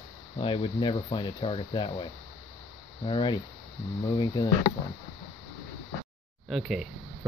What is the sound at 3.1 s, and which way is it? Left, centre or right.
Speech, centre.